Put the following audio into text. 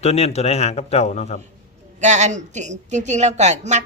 ตัวเน้นตัวใด 5 กับ 9 เนาะครับ ก็อันจริงๆ แล้วก็มัก